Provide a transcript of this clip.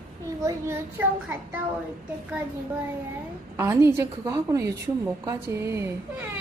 이거 유치원 갔다 올 때까지 이거 해야 해? 아니, 이제 그거 하고는 유치원 못 가지.